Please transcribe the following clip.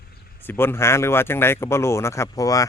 สิบนหาหรือว่าจังใดก็บ่รู้นะครับ เพราะว่า